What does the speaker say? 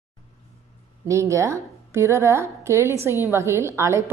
நீங்கள் பிறரை கேலி செய்யும் வகையில் அழைப்பு.